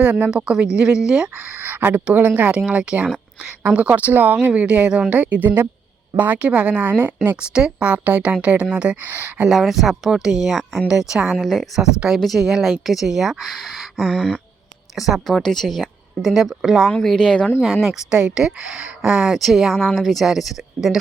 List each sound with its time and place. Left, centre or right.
0.6 s a woman's voice: centre
1.6 s a woman's voice: right
9.5 s speech: centre
16.9 s speech: centre
17.6 s a woman's voice: centre